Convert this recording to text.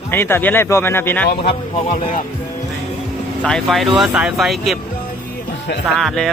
อันนี้ทะเบียนอะไรพร้อมไหมนะพี่นะ พร้อมครับพร้อมครับเลยครับ สายไฟดูว่าสายไฟเก็บสะอาดเลย